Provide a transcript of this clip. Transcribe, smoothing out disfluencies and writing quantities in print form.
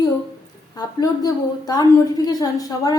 Upload দেব তার notification সবার।